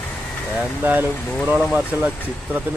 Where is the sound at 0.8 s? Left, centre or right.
Right.